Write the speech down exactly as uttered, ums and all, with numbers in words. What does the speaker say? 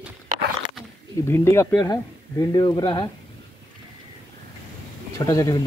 ये भिंडी का पेड़ है, भिंडी उग रहा है, छोटा छोटा भिंडी।